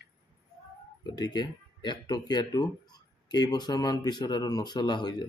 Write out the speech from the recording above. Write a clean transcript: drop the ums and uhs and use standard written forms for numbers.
গতিকে একটকীয়াটো কেইবছৰমান পিছত আৰু নচলা হৈ যাব।